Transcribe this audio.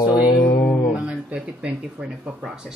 So yung mga 2024 nagpa-process.